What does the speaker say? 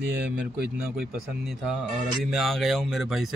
ये मेरे को इतना कोई पसंद नहीं था। और अभी मैं आ गया हूँ मेरे भाई से।